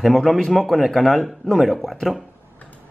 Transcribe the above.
Hacemos lo mismo con el canal número 4.